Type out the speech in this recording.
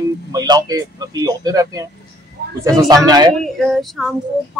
महिलाओं के प्रति होते रहते हैं, कुछ ऐसा सामने आया? शाम को।